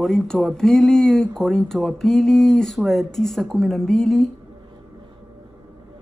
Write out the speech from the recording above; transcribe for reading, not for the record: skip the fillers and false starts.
Korinto wa pili sura ya 9:12.